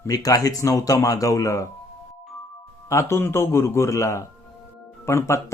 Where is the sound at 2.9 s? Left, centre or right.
Left.